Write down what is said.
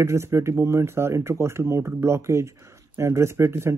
Respiratory movements are intercostal motor blockage and respiratory center.